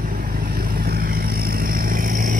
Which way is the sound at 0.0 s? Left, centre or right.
Right.